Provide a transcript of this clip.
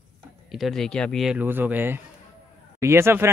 इधर देखिए अभी ये लूज़ हो गए हैं। ये सब।